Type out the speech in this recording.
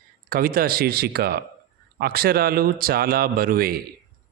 కవితా శీర్షిక: అక్షరాలు చాలా బరువే.